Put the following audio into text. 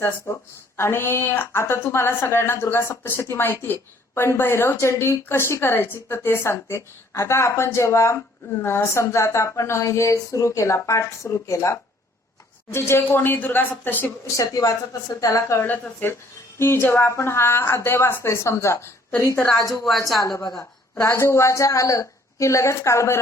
असतो. आणि आता तुम्हाला सगळ्यांना दुर्गा सप्तशती माहिती आहे, पण भैरवचंडी कशी करायची तर ते सांगते. आता आपण जेव्हा समजा आता आपण हे सुरू केला, पाठ सुरू केला, म्हणजे जे कोणी दुर्गा सप्तशती वाचत असेल त्याला कळलंच असेल की जेव्हा आपण हा अध्याय वाचतोय समजा, तरी इथं राजउवाच आलं बघा. राजउवाच आलं की लगेच कालभैरव.